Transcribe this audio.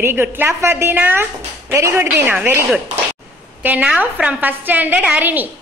Very good. Clap for Dina. Very good, Dina. Very good. Okay, now from first standard, Arini.